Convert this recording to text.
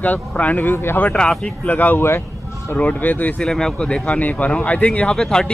का front view, यहाँ पे ट्रैफिक लगा हुआ है रोड पे, तो इसीलिए मैं आपको देखा नहीं पा रहा हूँ। I think यहाँ पे 30।